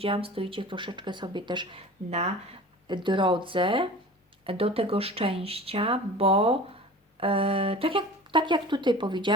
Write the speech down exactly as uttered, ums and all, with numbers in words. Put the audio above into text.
Stoicie troszeczkę sobie też na drodze do tego szczęścia, bo e, tak jak, tak jak tutaj powiedziałam,